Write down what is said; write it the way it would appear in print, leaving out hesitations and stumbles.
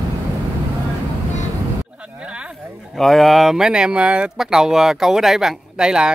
Rồi mấy anh em bắt đầu câu ở đây bạn. Đây là.